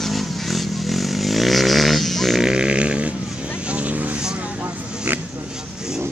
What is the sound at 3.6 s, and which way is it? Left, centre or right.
Vehicle, right.